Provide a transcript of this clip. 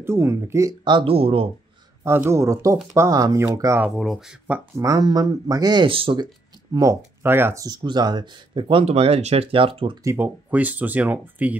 Toon, che adoro, adoro, top amio, cavolo. Ma mamma, ma che è sto che... Mo, ragazzi, scusate, per quanto magari certi artwork tipo questo siano fighi.